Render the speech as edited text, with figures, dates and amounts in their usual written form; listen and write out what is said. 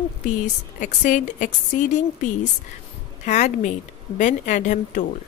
Peace, exceeding peace had made, Ben Adhem told.